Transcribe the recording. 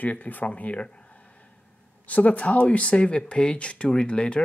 directly from here. So that's how you save a page to read later.